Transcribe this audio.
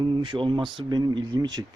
Olması benim ilgimi çekti.